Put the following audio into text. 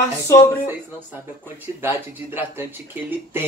Sobre... Vocês não sabem a quantidade de hidratante que ele tem.